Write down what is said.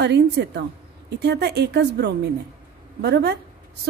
Arenes येतं. इथे आता एकच ब्रोमिन आहे, बरोबर? सो.